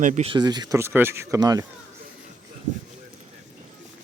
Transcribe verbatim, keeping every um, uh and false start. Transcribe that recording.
Найбільше зі всіх трускавецьких каналів.